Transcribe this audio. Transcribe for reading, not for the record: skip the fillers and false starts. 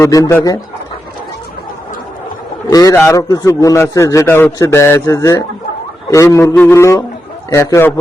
দিন থাকে। এর আরো কিছু গুণ আছে, যেটা হচ্ছে দেখা যাচ্ছে যে এই মুরগিগুলো একে অপর।